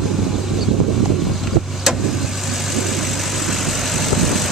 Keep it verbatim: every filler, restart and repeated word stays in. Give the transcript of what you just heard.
(no speech)